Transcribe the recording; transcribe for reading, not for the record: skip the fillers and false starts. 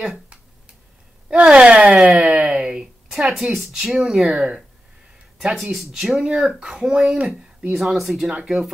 Hey! Tatis Jr. Tatis Jr. coin. These honestly do not go for